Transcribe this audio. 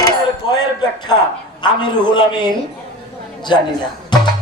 গয়ের ব্যাখ্যা আমি রুহুল আমিন জানি না।